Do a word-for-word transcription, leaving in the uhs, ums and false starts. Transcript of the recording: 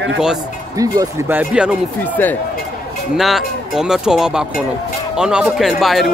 Because previously baabi a na wɔn fi sɛ na wɔn bɛtɔ wɔn aba kɔ no, Honourable Ken baayɛ de.